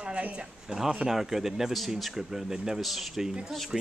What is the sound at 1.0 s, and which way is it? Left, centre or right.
A woman's voice, centre.